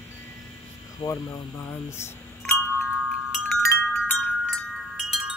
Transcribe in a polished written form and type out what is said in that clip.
Watermelon bonds.